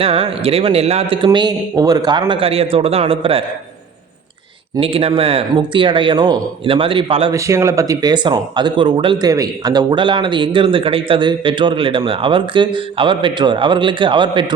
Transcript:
ஏன்னா இறைவன் எல்லாத்துக்குமே ஒவ்வொரு காரண காரியத்தோடு தான் அனுப்புகிறார். இன்னைக்கு நம்ம முக்தி அடையணும், இந்த மாதிரி பல விஷயங்களை பற்றி பேசுகிறோம். அதுக்கு ஒரு உடல் தேவை. அந்த உடலானது எங்கிருந்து கிடைத்தது? பெற்றோர்களிடம். அவருக்கு அவர் பெற்றோர், அவர்களுக்கு அவர் பெற்றோர்.